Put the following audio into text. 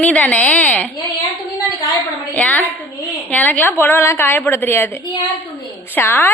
தானே? ஏன் துணினா நீ காயப்பட மாட்டேங்கிற? ஏன்? யார் துணி? எனக்கெல்லாம் புடவெல்லாம் காயப்பட தெரியாது. இது யார் துணி?